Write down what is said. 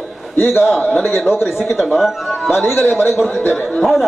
ಈಗ ನನಗೆ ನೌಕರಿ ಸಿಕ್ಕಿತಣ್ಣ, ನಾನು ಈಗಲೇ ಮನೆಗೆ ಬರುತ್ತಿದ್ದೇನೆ. ಹೌದಾ?